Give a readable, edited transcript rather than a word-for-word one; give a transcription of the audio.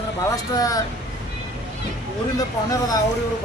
ಭಾಳಷ್ಟು ಊರಿಂದ ಪೌಣ್ಯರದ ಅವ್ರು ಇವರು.